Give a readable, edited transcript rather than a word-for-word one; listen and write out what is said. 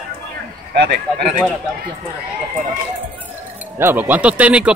Espérate, espérate. Ya, pero ¿cuántos técnicos?